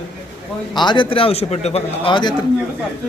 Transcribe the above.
ആദ്യം എത്ര ആവശ്യപ്പെട്ട്? ആദ്യം എത്ര?